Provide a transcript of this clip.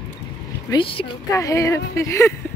Vixe, que carreira, filho.